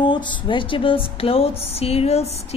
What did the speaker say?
Fruits, vegetables, clothes, cereals,